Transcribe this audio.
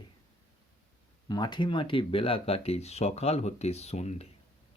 মাঠে মাঠে বেলা কাটে সকাল হতে সন্ধে।